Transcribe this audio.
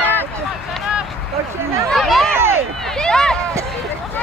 Go, Jenna.